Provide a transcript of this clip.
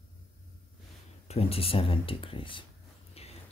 27 degrees.